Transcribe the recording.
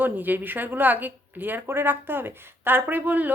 নিজের বিষয়গুলো আগে ক্লিয়ার করে রাখতে হবে। তারপরে বলল।